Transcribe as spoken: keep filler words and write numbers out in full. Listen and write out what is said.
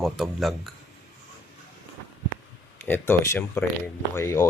Motovlog. Ito, syempre, buhay.